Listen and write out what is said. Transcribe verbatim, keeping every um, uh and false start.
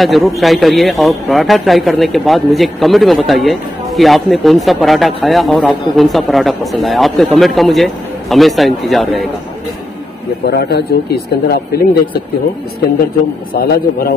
जरूर ट्राई करिए और पराठा ट्राई करने के बाद मुझे कमेंट में बताइए कि आपने कौन सा पराठा खाया और आपको कौन सा पराठा पसंद आया। आपके कमेंट का मुझे हमेशा इंतजार रहेगा। ये पराठा जो कि इसके अंदर आप फिलिंग देख सकते हो, इसके अंदर जो मसाला जो भरा।